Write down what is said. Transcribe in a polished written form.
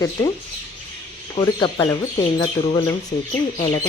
சேர்த்துட்டு ஒரு கப் அளவு தேங்காய் துருவலும் சேர்த்து எல்லாத்தையும்.